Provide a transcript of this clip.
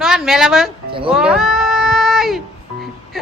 นอนแม่ละเบิ่ง เสียงลมเด้อ โอ้ย